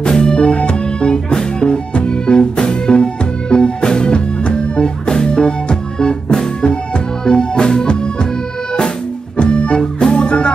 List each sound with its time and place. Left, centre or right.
0.0 s music: left
9.4 s music: left